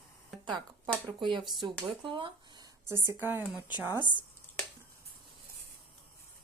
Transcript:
Так, паприку я всю виклала, засікаємо час.